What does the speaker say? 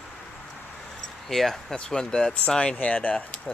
Yeah, that's when that sign had the